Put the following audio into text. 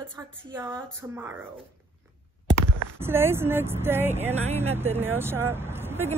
I'll talk to y'all tomorrow. Today's the next day and I am at the nail shop. I'm